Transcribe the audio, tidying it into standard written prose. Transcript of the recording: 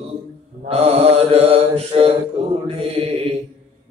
నా రక్షకుడే.